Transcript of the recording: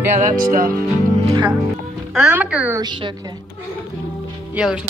Yeah, that stuff. Oh my gosh, okay. Yeah, there's.